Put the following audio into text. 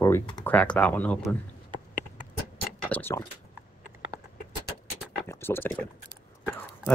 Before we crack that one open.